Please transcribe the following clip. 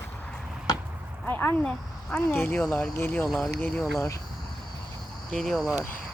Ay anne. Anne. Geliyorlar, geliyorlar, geliyorlar. Geliyorlar.